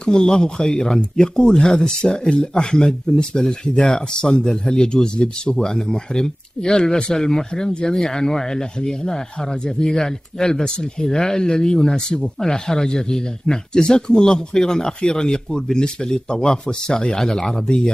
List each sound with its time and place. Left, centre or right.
0.0 s speech: centre